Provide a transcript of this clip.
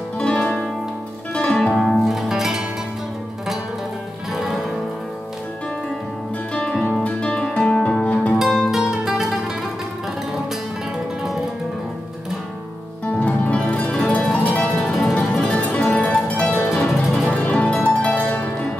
(no speech)